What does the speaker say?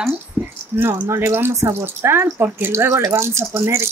No, no le vamos a botar porque luego le vamos a poner.